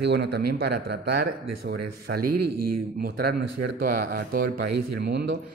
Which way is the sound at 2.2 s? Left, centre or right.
Right.